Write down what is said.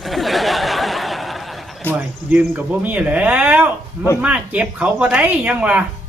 ห่วยยืมกับบ่มีแล้ว มันมาเจ็บเขาบ่ได้ยังวะ